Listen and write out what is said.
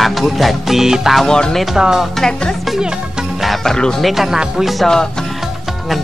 Aku dadi tawone to. Lah terus piye? Lah perlune kan aku iso.